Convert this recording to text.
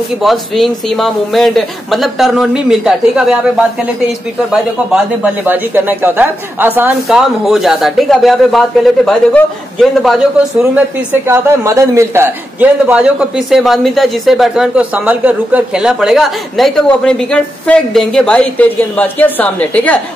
की ball swing, सीमा, movement मतलब turn on भी मिलता है, ठीक है। अब यहाँ पे बात कर लेते हैं इस पिच पर भाई देखो बाद में बल्लेबाजी करना क्या होता है, आसान काम हो जाता है, ठीक है। अब यहाँ पे बात कर लेते हैं भाई देखो गेंदबाजों को शुरू में पिच से क्या होता है, मदद मिलता है, गेंदबाजों को पिच से मदद मिलता है, जिससे बैट्समैन को संभल कर रुक कर खेलना पड़ेगा, नहीं तो वो अपने विकेट फेंक देंगे भाई तेज गेंदबाज के सामने, ठीक है।